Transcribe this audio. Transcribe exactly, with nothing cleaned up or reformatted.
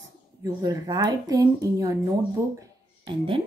You will write them in your notebook and then.